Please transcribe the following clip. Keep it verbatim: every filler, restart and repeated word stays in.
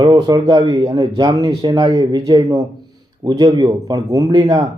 ઘરો સળગાવી અને જામની સેનાએ વિજયનો ઉજવ્યો, પણ ઘુમલીના.